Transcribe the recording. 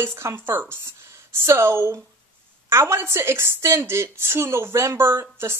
Come first. So I wanted to extend it to November the